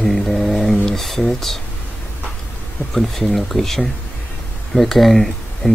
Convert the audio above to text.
الملفات، open file location، مكان.